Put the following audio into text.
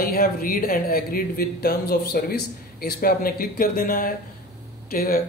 I have read and agreed with terms of service, इस पर आपने क्लिक कर देना है।